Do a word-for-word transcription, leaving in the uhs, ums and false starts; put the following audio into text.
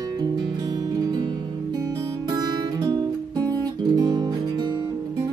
(no speech)